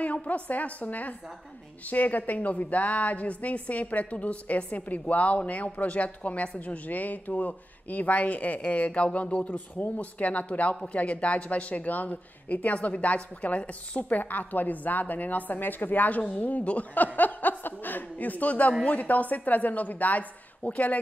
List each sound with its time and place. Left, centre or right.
0.0 s a woman's voice: left